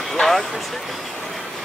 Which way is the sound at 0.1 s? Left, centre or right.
Centre.